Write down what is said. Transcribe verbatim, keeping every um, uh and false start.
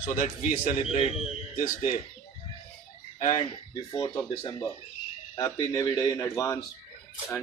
So that we celebrate this day and the fourth of December. Happy Navy Day in advance. And.